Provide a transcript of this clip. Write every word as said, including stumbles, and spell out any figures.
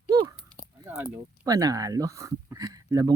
Woo! Panalo. Panalo. Labong.